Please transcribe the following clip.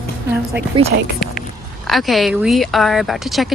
And I was like, retake. Okay, we are about to check